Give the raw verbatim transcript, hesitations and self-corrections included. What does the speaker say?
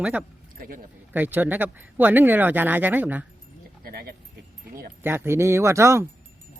ไหมครับ เคยชนครับ เคยชนนะครับวัวหนึ่งเนี่ยเราจะนาจากไหนครับนะ จะได้จากที่นี่ครับ จากที่นี่วัวทอง